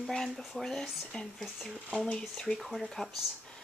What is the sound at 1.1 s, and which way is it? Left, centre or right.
Speech, left.